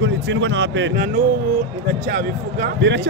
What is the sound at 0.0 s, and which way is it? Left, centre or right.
Speech, right.